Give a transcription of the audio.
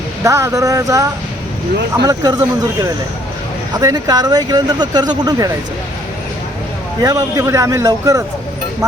10,000चा आम्हाला कर्ज मंजूर केलेलं आहे. आता यांनी कारवाई केल्यानंतर तो कर्ज कुठून फेडायचं? या बाबतीमध्ये आम्ही लवकरच.